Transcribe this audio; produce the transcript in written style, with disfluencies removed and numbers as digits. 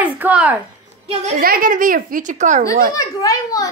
Car. Yo, is that gonna be your future car or what? Look at the gray one.